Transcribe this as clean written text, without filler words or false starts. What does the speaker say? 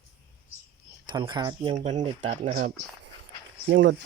ท่อนขาดยังบ่ทันได้ตัดนะครับ ยังรถ